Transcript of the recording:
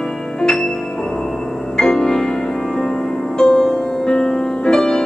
(no speech)